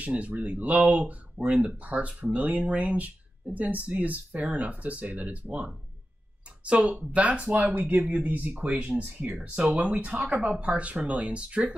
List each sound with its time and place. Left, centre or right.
0.0 s speech: right